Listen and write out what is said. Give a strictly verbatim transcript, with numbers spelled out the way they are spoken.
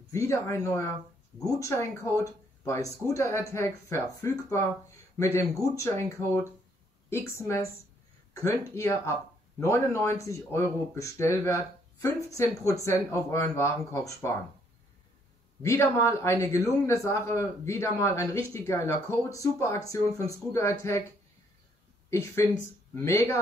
Wieder ein neuer Gutscheincode bei Scooter Attack verfügbar. Mit dem Gutscheincode X M E S könnt ihr ab neunundneunzig Euro Bestellwert fünfzehn Prozent auf euren Warenkorb sparen. Wieder mal eine gelungene Sache, wieder mal ein richtig geiler Code, super Aktion von Scooter Attack. Ich find's mega.